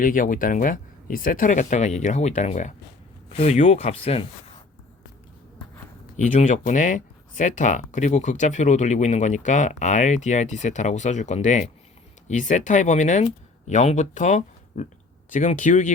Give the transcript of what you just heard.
얘기하고 있다는 거야? 이 세타를 갖다가 얘기를 하고 있다는 거야. 그래서 요 값은 이중적분의 세타 그리고 극좌표로 돌리고 있는 거니까 r dr d 세타라고 써줄 건데 이 세타의 범위는 0부터 지금 기울기.